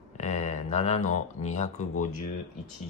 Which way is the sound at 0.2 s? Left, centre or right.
Left.